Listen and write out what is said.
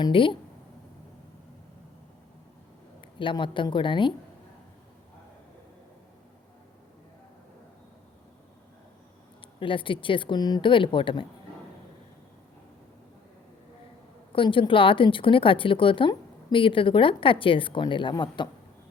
ఇలా మొత్తం కూడాని. ఇలా స్టిచ్ చేసుకుంటూ వెళ్ళిపోవటమే. కొంచెం క్లాత్ ఉంచుకుని ఖర్చుల కోసం మిగతాది కూడా కట్ చేసుకోండి ఇలా మొత్తం.